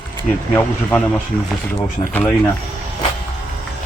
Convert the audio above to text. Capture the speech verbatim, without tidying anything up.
Klient miał używane maszyny, zdecydował się na kolejne.